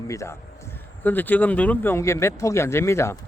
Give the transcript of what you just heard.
옵니다. 그런데 지금 누름병 온 게 몇 폭이 안 됩니다.